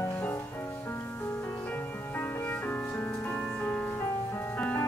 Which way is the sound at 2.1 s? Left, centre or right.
Left.